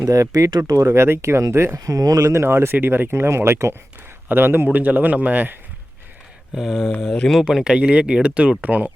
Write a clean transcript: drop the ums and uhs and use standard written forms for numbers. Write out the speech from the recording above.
இந்த பீட்ரூட் ஒரு விதைக்கு வந்து 3லேருந்து 4 செடி வரைக்குமே முளைக்கும். அதை வந்து முடிஞ்ச அளவு நம்ம ரிமூவ் பண்ணி கையிலேயே எடுத்து விட்டுறணும்.